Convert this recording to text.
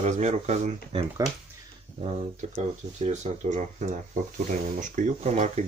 Размер указан МК. Такая вот интересная тоже фактурная немножко юбка марки.